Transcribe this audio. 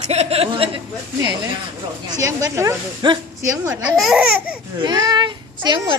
เหนื่อยเลย เสียงเบิดแล้วบ่ลูกเสียงหมดแล้วเหรอ เสียงหมด